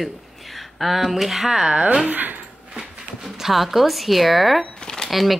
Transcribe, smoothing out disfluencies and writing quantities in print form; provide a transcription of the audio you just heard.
We have tacos here and